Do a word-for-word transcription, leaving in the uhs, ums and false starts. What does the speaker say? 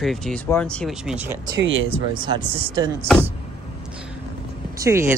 Approved use warranty, which means you get two years roadside assistance, two years.